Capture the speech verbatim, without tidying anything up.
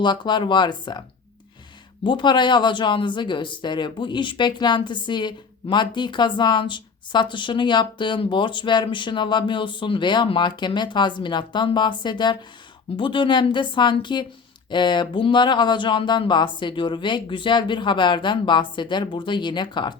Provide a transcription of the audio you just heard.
Oğlaklar varsa bu parayı alacağınızı gösteriyor. Bu iş beklentisi, maddi kazanç, satışını yaptığın, borç vermişin alamıyorsun veya mahkeme tazminattan bahseder. Bu dönemde sanki e, bunları alacağından bahsediyor ve güzel bir haberden bahseder. Burada yine kart.